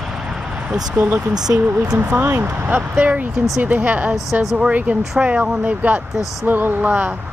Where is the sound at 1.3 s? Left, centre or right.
Right.